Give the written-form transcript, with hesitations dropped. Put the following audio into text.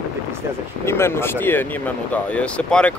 Nimeni nu știe, nimeni nu da. Se pare că